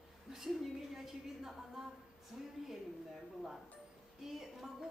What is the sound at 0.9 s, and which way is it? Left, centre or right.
A woman's voice, centre.